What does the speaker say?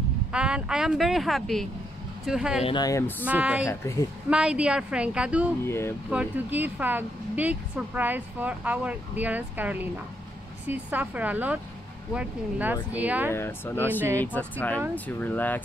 And I am very happy to help. And I am super happy. My dear friend Cadu, for to give a big surprise for our dearest Carolina. She suffered a lot working last year. Yeah, so now she needs a time to relax.